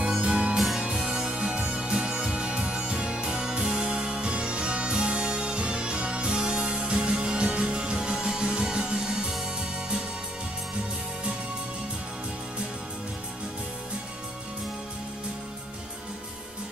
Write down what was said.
(no speech)